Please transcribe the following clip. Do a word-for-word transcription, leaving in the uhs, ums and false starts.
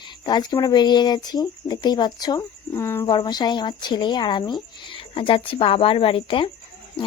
তো আজকে আমরা বেরিয়ে গেছি, দেখতেই পাচ্ছ, বড়মশাই, আমার ছেলে আর আমি যাচ্ছি বাবার বাড়িতে।